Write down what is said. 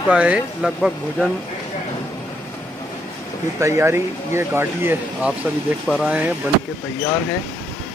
का है लगभग भोजन की तैयारी। ये गाठी है, आप सभी देख पा रहे हैं, बन के तैयार हैं।